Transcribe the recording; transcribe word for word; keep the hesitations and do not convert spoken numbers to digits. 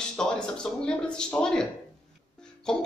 História, essa pessoa não lembra dessa história. Como